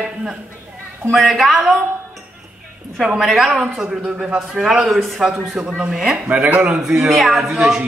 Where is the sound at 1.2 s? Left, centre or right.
Centre.